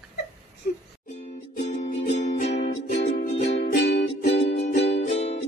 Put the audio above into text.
(no speech)